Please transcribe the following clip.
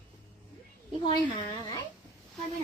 พี่พลอยหายพลอยไป